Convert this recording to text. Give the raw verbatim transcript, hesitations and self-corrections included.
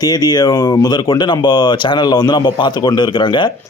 தேதியை முதற்கொண்டு நம்ம சேனலில் வந்து நம்ம பார்த்து கொண்டு இருக்கிறோங்க.